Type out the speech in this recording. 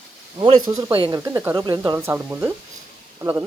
மூளை சுறுசுறுப்பாக இயங்குறதுக்கு இந்த கருவேப்பிலை வந்து தொடர்ந்து சாப்பிடும்போது நம்மளுக்கு வந்து.